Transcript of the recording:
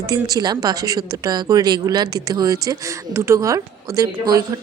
দিন ছিলাম, 570 টাকা করে রেগুলার দিতে হয়েছে। দুটো ঘর ওদের, ওই ঘর।